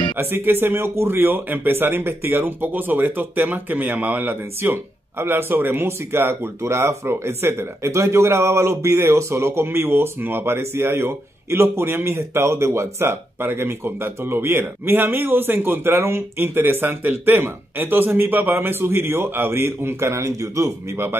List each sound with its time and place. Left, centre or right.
0.2 s speech: right